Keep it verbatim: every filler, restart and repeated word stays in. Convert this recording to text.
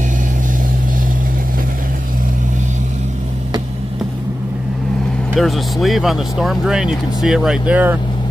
There's a sleeve on the storm drain. You can see it right there.